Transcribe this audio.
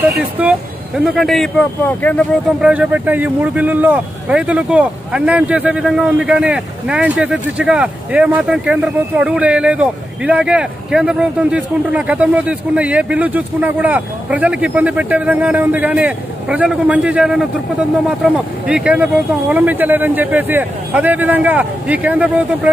మద్దతిస్తూ, ఎందుకంటే ఈ కేంద్ర ప్రభుత్వం ప్రవేశపెట్టిన ఈ మూడు బిల్లుల్లో రైతులకు అన్యాయం చేసే విధంగా ఉంది, కానీ న్యాయం చేసే దిశగా ఏ మాత్రం కేంద్ర ప్రభుత్వం అడుగులు వేయలేదు. ఇలాగే కేంద్ర ప్రభుత్వం తీసుకుంటున్న, గతంలో తీసుకున్న ఏ బిల్లు చూసుకున్నా కూడా ప్రజలకు ఇబ్బంది పెట్టే విధంగానే ఉంది, కానీ ప్రజలకు మంచి చేయాలన్న దృక్పథంతో మాత్రం ఈ కేంద్ర ప్రభుత్వం అవలంబించలేదని చెప్పేసి, అదేవిధంగా ఈ కేంద్ర ప్రభుత్వం.